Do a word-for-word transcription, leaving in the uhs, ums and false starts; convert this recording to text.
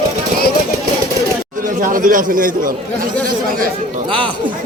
আরো দূরে আসে নিয়ে যেতে পারো। না।